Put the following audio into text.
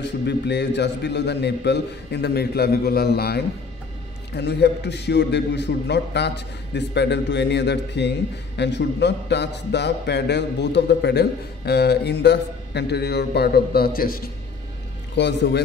Should be placed just below the nipple in the midclavicular line, and we have to sure that we should not touch this paddle to any other thing and should not touch the paddle, both of the paddle in the anterior part of the chest, because when